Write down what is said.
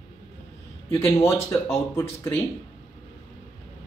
You can watch the output screen.